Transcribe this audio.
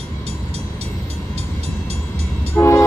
(no speech)